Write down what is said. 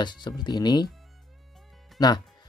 Seperti ini. Nah,